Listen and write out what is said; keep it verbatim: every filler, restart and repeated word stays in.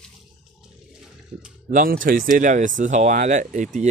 拢揣细粒的石头啊，咧会伫。